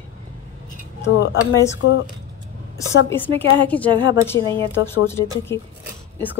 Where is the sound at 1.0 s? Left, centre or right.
Left.